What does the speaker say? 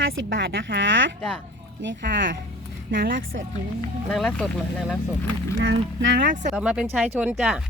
50 บาทนะคะ จ้ะ นี่ค่ะ นางรากสดเห็นไหม นางรักสดมานางรักสด นางรากสด ต่อมาเป็นชายชนจ้ะ